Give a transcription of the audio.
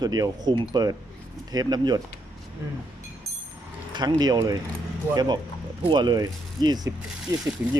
ตัวเดียวคุมเปิดเทปน้ำหยด ครั้งเดียวเลย ทั่ว แกบอกทั่วเลย20 20ถึง